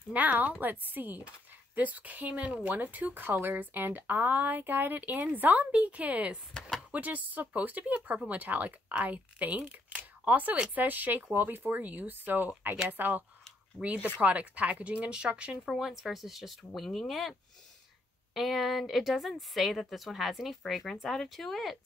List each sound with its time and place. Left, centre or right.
0.1 s speech: right
13.7 s speech: right
15.7 s speech: centre